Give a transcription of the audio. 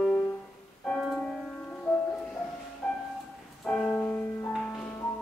(no speech)